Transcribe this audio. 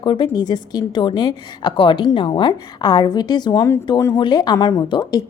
করবে নিজের স্কিন টোনের অ্যাকর্ডিং নেওয়ার। আর which is warm tone হলে আমার মতো।